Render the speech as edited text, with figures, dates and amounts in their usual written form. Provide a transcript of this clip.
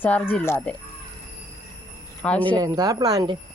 Charge ഇല്ലാതെ. കണ്ടില്ലേ, എന്താ പ്ലാന്റ്.